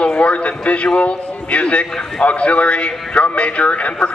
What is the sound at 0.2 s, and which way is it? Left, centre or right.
A man's voice, left.